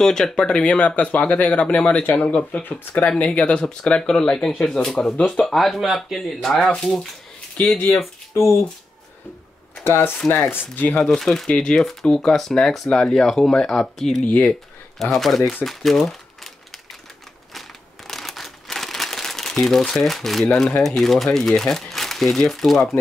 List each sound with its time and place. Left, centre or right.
0.0 s speech: centre
2.6 s speech: left
3.1 s speech: centre
8.4 s speech: left
9.8 s speech: left
10.9 s speech: centre
11.3 s speech: centre
14.2 s speech: left
15.0 s speech: centre
17.6 s crumpling: centre
20.8 s speech: centre